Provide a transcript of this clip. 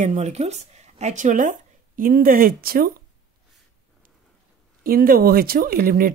Molecules. ஆக்சுவலாக இந்த ஹெச்சும் இந்த ஓஹெச்சும் எலிமினேட்.